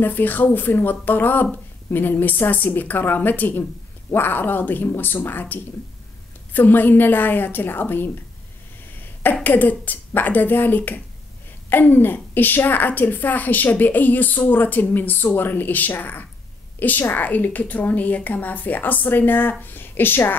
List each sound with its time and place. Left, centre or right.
0.0 s a woman's voice: left